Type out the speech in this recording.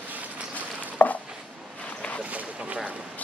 ចាំទៅក្នុងប្រា។